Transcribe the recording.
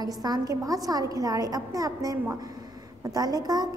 पाकिस्तान के बहुत सारे खिलाड़ी अपने अपने मुतल्लिका।